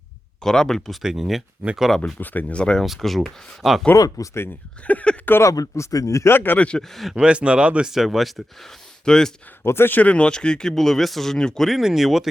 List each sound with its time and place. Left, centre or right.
0.4 s speech: centre
1.0 s speech: centre
2.1 s speech: left
2.8 s speech: centre
3.9 s speech: left
4.9 s speech: centre
5.3 s speech: left
6.3 s speech: left
6.7 s speech: centre
7.2 s speech: centre
9.6 s speech: left
10.0 s speech: centre